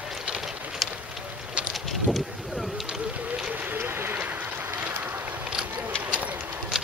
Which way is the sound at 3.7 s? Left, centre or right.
Right.